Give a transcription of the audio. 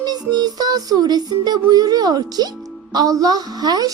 Nisa suresinde buyuruyor ki Allah her